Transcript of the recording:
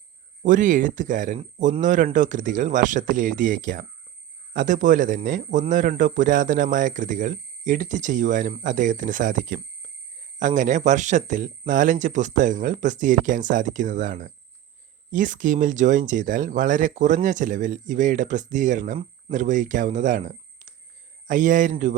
ഒരു എഴുത്തുകാരൻ ഒന്നോ രണ്ടോ കൃതികൾ വർഷത്തിൽ എഴുതിയേക്കാം. അതുപോലെ തന്നെ ഒന്നോ രണ്ടോ പുരാതനമായ കൃതികൾ എഡിറ്റ് ചെയ്യുവാനും അദ്ദേഹത്തിന് സാധിക്കും. അങ്ങനെ വർഷത്തിൽ നാലഞ്ച് പുസ്തകങ്ങൾ പ്രസിദ്ധീകരിക്കാൻ സാധിക്കുന്നതാണ്. ഈ സ്കീമിൽ ജോയിൻ ചെയ്താൽ വളരെ കുറഞ്ഞ ചെലവിൽ ഇവയുടെ പ്രസിദ്ധീകരണം നിർവഹിക്കാവുന്നതാണ്. 5000 രൂപ.